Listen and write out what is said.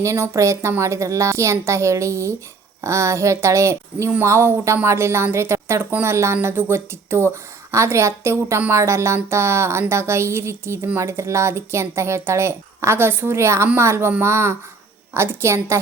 ಏನೇನೋ ಪ್ರಯತ್ನ ಮಾಡಿದ್ರಲ್ಲ ಅಂತ ಹೇಳಿ ಹೇಳ್ತಾಳೆ. ನೀವು ಮಾವ ಊಟ ಮಾಡಲಿಲ್ಲ ಅಂದರೆ ತಡ್ಕೊಳಲ್ಲ ಅನ್ನೋದು ಗೊತ್ತಿತ್ತು, ಆದರೆ ಅತ್ತೆ ಊಟ ಮಾಡಲ್ಲ ಅಂತ ಅಂದಾಗ ಈ ರೀತಿ ಇದು ಮಾಡಿದ್ರಲ್ಲ ಅದಕ್ಕೆ ಅಂತ ಹೇಳ್ತಾಳೆ. ಆಗ ಸೂರ್ಯ, ಅಮ್ಮ ಅಲ್ವಮ್ಮ ಅದಕ್ಕೆ ಅಂತ.